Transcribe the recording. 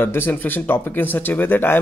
this inflation topic in such a way that I